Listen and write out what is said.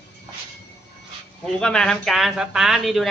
ครูก็มาทำการสตาร์ทนี่ดูนะ